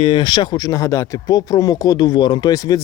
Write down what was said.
Ще хочу нагадати, по промокоду Ворон, тобто ви